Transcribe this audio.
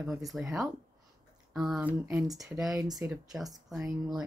Have obviously helped. And today, instead of just playing like